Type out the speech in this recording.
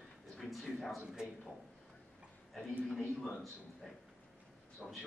There's been 2,000 people, and even he learned something. So I'm sure.